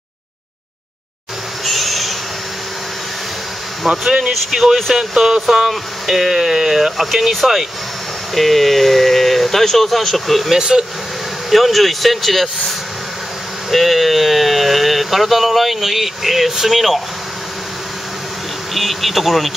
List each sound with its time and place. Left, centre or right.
1.6 s owl: centre
3.8 s speech: centre
7.0 s speech: centre
8.4 s speech: centre
10.6 s speech: right
11.5 s speech: centre
18.8 s speech: centre